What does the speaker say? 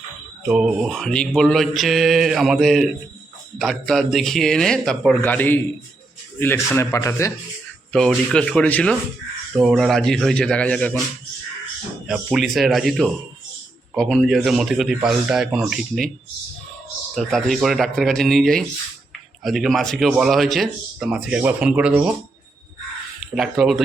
তো রিক বললো হচ্ছে আমাদের ডাক্তার দেখিয়ে এনে তারপর গাড়ি ইলেকশনে পাঠাতে। তো রিকোয়েস্ট করেছিল, তো ওরা রাজি হয়েছে। দেখা যাক এখন। পুলিশে রাজি তো, কখন যেহেতু মতিগতি পাল্টায় কোনো ঠিক নেই। তো তাড়াতাড়ি করে ডাক্তারের কাছে নিয়ে যাই। আর ওদিকে মাসিকেও বলা হয়েছে, তো মাসিকে একবার ফোন করে দেবো। ডাক্তারবাবু তো।